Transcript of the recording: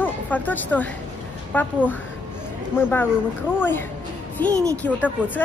Ну, факт тот, что папу мы балуем икрой, финики, вот такой вот.